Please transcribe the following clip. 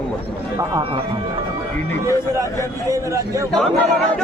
ఇదేమి రాజ్యం, ఇదేమి రాజ్యం?